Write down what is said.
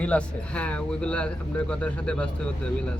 মিল আছে? হ্যাঁ, ওইগুলা আপনার কথার সাথে বাস্তবতা মিল আছে।